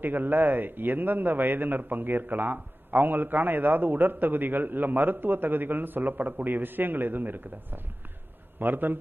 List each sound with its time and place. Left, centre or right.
0.0 s a man's voice: right